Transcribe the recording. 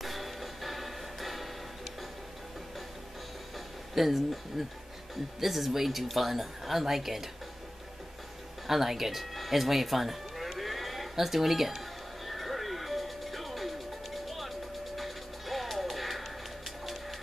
This is way too fun. I like it. I like it. It's way fun. Let's do it again. 3, 2, 1, go!